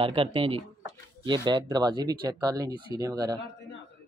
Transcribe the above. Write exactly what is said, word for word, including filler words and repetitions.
करते हैं जी। ये बैक दरवाजे भी चेक कर लें जी, सीलें वगैरह।